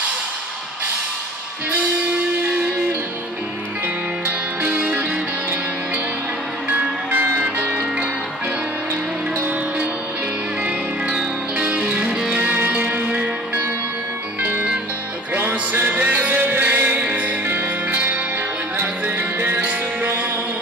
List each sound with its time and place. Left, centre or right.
4.6 s music: right
6.7 s music: right
11.5 s music: right
14.4 s music: right
15.9 s music: right
17.5 s music: right